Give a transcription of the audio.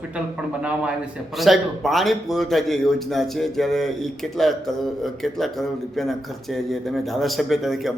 Hospital પણ બનાવવામાં આવી છે, પરંતુ સાહેબ, પાણી પુરવઠા જે યોજના છે, જ્યારે એ કેટલા કરોડ રૂપિયાના ખર્ચે જે તમે ધારાસભ્ય તરીકે?